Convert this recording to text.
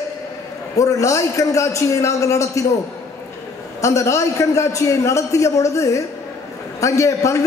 ஒரு நாய் கண்காட்சியை நாங்கள் நடத்தினோம். அந்த நாய் கண்காட்சியை நடத்திய பொழுது அங்கே பல்வேறு